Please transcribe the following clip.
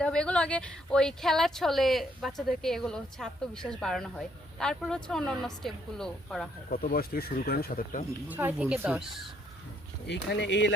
হবে। এগুলো আগে ওই খেলার ছলে বাচ্চাদেরকে এগুলো হচ্ছে আত্মবিশ্বাস বাড়ানো হয়, তারপর হচ্ছে অন্য অন্য স্টেপগুলো করা হয়। কত বয়স থেকে শুরু করেন সাঁতারটা? 6 থেকে 10। এইখানে এই।